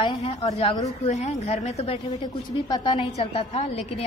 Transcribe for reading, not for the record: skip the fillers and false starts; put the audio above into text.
आए हैं और जागरूक हुए हैं। घर में तो बैठे बैठे कुछ भी पता नहीं चलता था, लेकिन।